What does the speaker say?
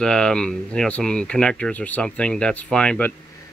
you know, some connectors or something, that's fine. But